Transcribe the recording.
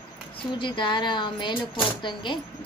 ಸೂಜಿ ದಾರ ಮೇಲಕ್ಕೆ ಹೋಗ್ದಂಗೆ.